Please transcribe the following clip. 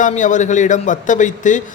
அவர்களிடம் வத்த வைத்து.